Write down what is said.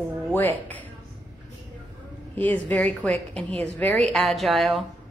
Quick. He is very quick and he is very agile.